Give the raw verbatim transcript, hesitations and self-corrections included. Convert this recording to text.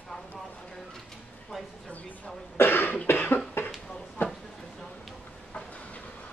Thought about other places or retailers that mobile pharmacists or sell?